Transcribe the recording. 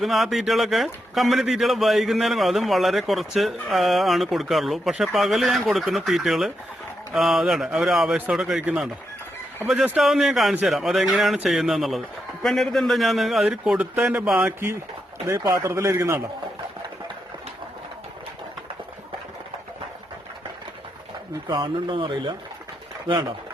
ആ തീറ്റകളൊക്കെ കമ്പനി തീറ്റകൾ വൈകുന്നേരം അതും വളരെ കുറച്ച് ആണ് കൊടുക്കാറുള്ളൂ. പക്ഷെ പകല് ഞാൻ കൊടുക്കുന്ന തീറ്റകൾ അതാണ് അവർ ആവേശത്തോടെ കഴിക്കുന്നുണ്ടോ. അപ്പൊ ജസ്റ്റ് അതൊന്ന് ഞാൻ കാണിച്ചു തരാം അതെങ്ങനെയാണ് ചെയ്യുന്നതെന്നുള്ളത്. ഇപ്പൊ എന്റെ അടുത്തുണ്ട്, ഞാൻ അതിൽ കൊടുത്തതിന്റെ ബാക്കി ഇതേ പാത്രത്തിലിരിക്കുന്നുണ്ടോ, കാണുന്നുണ്ടോന്ന് അറിയില്ല. ഇതാണ്ടോ.